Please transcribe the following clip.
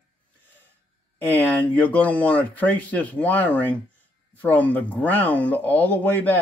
And you're going to want to trace this wiring from the ground all the way back.